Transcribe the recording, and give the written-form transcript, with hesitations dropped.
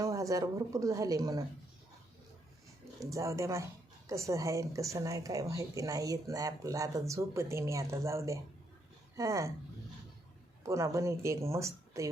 9,000 भरपूर झाले म्हणून. जाऊ द्या माय, कसं आहे आणि कसं नाही काय माहिती नाही, येत नाही आपल्याला. आता झोपते मी आता, जाऊ द्या. हां, पुन्हा बनवते एक मस्त.